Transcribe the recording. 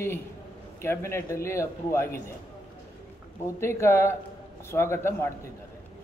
ಕ್ಯಾಬಿನೆಟಲ್ಲಿ approve ಆಗಿದೆ, ಬಹುತೇಕ ಸ್ವಾಗತ ಮಾಡ್ತಿದ್ದಾರೆ.